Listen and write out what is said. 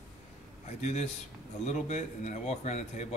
I do this a little bit, and then I walk around the table.